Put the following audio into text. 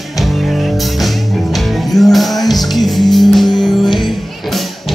Your eyes give you away.